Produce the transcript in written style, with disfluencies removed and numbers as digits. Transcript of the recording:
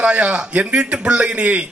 என் வீட்டு பிள்ளை நீ.